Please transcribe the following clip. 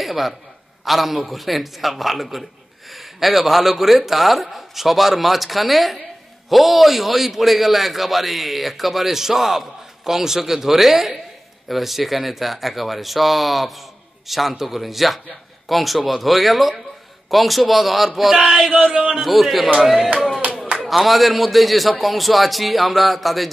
এবার আরম্ভ করলেন ভালো করে, ভালো করে তার সবার মাঝখানে হই হই পড়ে গেল একেবারে, একেবারে সব কংসকে ধরে এবার সেখানে তা একেবারে সব শান্ত করলেন। যা কংসবধ হয়ে গেল। কংসবধ হওয়ার পর গৌরকে মান, আমাদের মধ্যে যেসব কংস আছি আমরা তাদের।